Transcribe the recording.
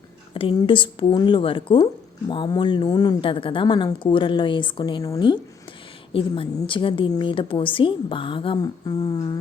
2 స్పూన్ల వరకు మామూలు నూనె ఉంటుంది కదా, మనం కూరల్లో వేసుకునే నూనె, ఇది మంచిగా దీని మీద పోసి బాగా.